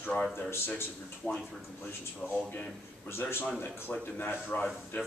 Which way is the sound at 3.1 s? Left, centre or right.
Left.